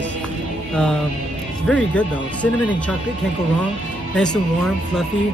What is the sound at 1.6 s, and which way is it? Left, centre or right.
Speech, centre.